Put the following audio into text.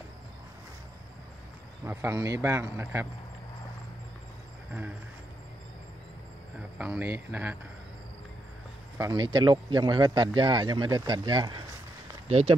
มาฝั่งนี้บ้างนะครับ ฝั่งนี้นะฮะ ฝั่งนี้จะรกยังไม่ค่อยตัดหญ้ายังไม่ได้ตัดหญ้า เดี๋ยวจะ